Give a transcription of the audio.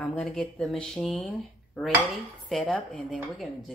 I'm going to get the machine ready, set up, and then we're going to just